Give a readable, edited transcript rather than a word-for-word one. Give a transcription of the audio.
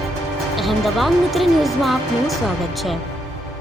અહેમદાબાદ મિત્ર ન્યૂઝમાં આપનું સ્વાગત છે.